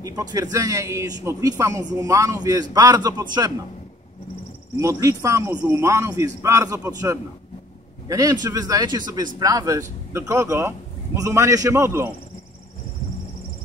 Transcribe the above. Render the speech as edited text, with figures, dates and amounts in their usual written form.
I potwierdzenie, iż modlitwa muzułmanów jest bardzo potrzebna. Modlitwa muzułmanów jest bardzo potrzebna. Ja nie wiem, czy wy zdajecie sobie sprawę, do kogo muzułmanie się modlą.